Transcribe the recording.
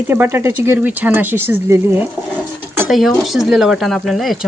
इथे बटाट्याची गिरवी छान अशी शिजलेली आहे. आता हे शिजलेला वाटाणा आपल्याला याच्या.